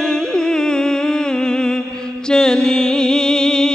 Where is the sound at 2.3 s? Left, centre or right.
Centre.